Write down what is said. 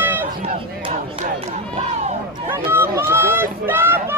Come on, boys! Stop.